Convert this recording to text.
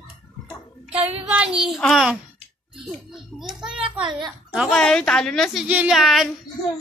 Sabi ba ni? Ah. Hindi ko na kaya. Okay, talo na si Jillian.